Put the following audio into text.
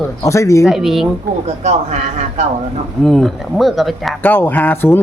เอาใส่หวิง ใส่หวิง กุ้งก็ 9559 แล้วเนาะ มือก็ไปจับ 950